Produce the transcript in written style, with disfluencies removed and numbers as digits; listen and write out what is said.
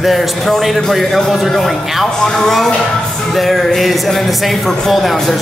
There's pronated where your elbows are going out on a row. There is, and then the same for pull downs. There's